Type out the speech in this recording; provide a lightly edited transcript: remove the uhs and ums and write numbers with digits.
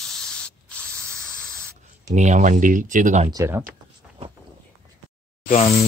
ഇനി ഞാൻ വണ്ടിയിൽ ചെയ്ത് കാണിച്ചു തരാം.